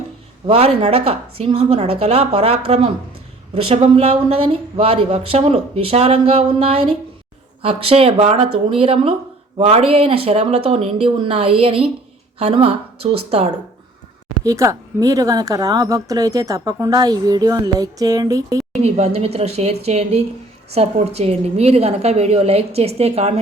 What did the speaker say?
వారి నడక సింహము నడకలా, పరాక్రమం వృషభంలా ఉన్నదని, వారి వక్షములు విశాలంగా ఉన్నాయని, అక్షయ బాణ తూణీరములు వాడి అయిన శరములతో నిండి ఉన్నాయి అని హనుమ చూస్తాడు. ఇక మీరు గనక రామభక్తులైతే తప్పకుండా ఈ వీడియోని లైక్ చేయండి, మీ బంధుమిత్రులకు షేర్ చేయండి, సపోర్ట్ చేయండి. మీరు గనక వీడియో లైక్ చేస్తే కామెంట్.